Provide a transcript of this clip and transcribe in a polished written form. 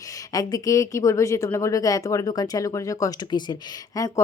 একদিকে কি বলবো যে তোমরা বলবে এত বড় দোকান চালু করেছে, কষ্ট কিসের? হ্যাঁ।